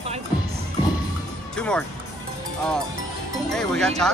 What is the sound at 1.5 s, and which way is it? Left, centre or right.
Speech, centre.